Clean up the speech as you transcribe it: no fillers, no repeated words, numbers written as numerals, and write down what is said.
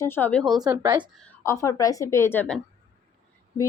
সবই wholesale price, offer প্রাইসে পেয়ে যাবেন।